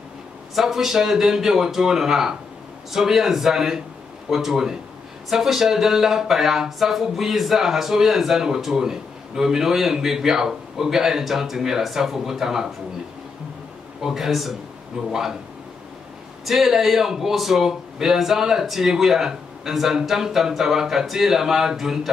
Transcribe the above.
Safu shɛli din be o tooni maa, so bi yɛn zani o tooni. Safu shɛli din lahi paya, safu buyi zaaha, so bi yɛn zani o tooni, domin o yɛn ŋme gbiɛɣu, o gbiɛɣu yɛn chaŋ ti ŋmɛla safu buta maa puuni. O galisim ni o waɣilim. Teela yɛn buɣisi o, bɛ yɛn zaŋla teebuya n-zaŋ tam tam taba ka teela maa du n-tam.